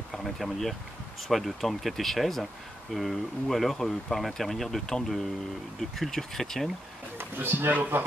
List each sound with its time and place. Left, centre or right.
0.1 s speech: centre
7.2 s speech: right